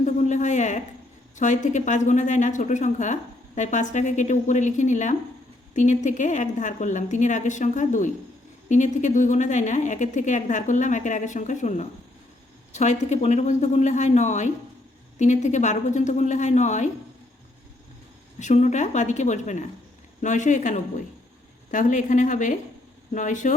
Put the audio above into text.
গুনলে হয় 1, 6 থেকে 5 গোনা যায় না, ছোট সংখ্যা, তাই 5টাকে কেটে উপরে লিখে নিলাম। 3-এর থেকে 1 ধার করলাম, 3-এর আগের সংখ্যা 2। 3-এর থেকে 2 গোনা যায় না, 1-এর থেকে 1 ধার করলাম, 1-এর আগের সংখ্যা 0। 6 থেকে 15 পর্যন্ত গুনলে হয় 9, 3-এর থেকে 12 পর্যন্ত গুনলে হয় 9, শূন্যটা বাদিকে বসবে না, 991। তাহলে এখানে হবে 900।